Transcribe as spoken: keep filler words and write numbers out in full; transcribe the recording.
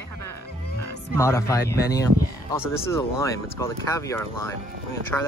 They have a, a smaller menu. Modified menu. Yeah. Also, this is a lime. It's called a caviar lime. We're gonna try that.